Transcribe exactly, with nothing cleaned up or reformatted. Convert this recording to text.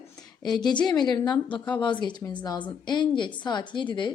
E, gece yemelerinden mutlaka vazgeçmeniz lazım. En geç saat yedide.